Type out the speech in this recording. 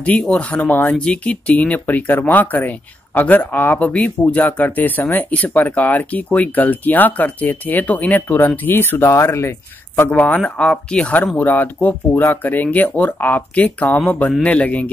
और हनुमान जी की 3 परिक्रमा करें। अगर आप भी पूजा करते समय इस प्रकार की कोई गलतियां करते थे तो इन्हें तुरंत ही सुधार लें। भगवान आपकी हर मुराद को पूरा करेंगे और आपके काम बनने लगेंगे।